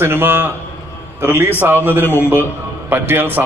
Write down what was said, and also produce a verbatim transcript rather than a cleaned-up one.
Cinema release ആവുന്നതിന് മുമ്പ് പറ്റിയാൽ.